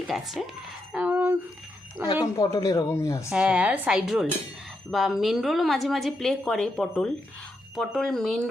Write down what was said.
ঠিক আছে, মানে এখন পটল এরকমই আসছে। হ্যাঁ, আর সাইড রোল বা মেন রোলও মাঝে মাঝে প্লে করে পটল। পটল মেন।